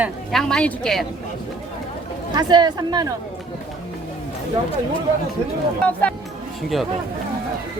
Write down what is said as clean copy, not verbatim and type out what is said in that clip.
양 많이 줄게. 가서 3만 원. 신기하다.